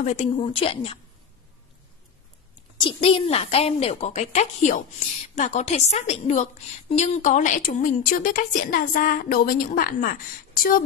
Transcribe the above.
Về tình huống chuyện nhỉ? Chị tin là các em đều có cái cách hiểu và có thể xác định được, nhưng có lẽ chúng mình chưa biết cách diễn đạt ra. Đối với những bạn mà chưa.